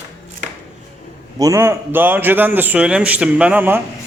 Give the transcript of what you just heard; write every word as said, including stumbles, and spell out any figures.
Bunu daha önceden de söylemiştim ben ama.